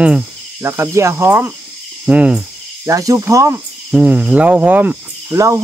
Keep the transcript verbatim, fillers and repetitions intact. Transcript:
ແລ້ວກໍເບຍພ້ອມ ອືມ ຢາສູບພ້ອມ ອືມ ເຫຼົ້າພ້ອມ ເຫຼົ້າ.